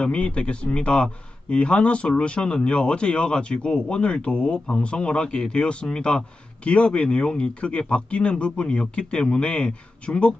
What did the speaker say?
점이 되겠습니다. 이 한화솔루션은요, 어제 이어가지고 오늘도 방송을 하게 되었습니다. 기업의 내용이 크게 바뀌는 부분이었기 때문에 중복.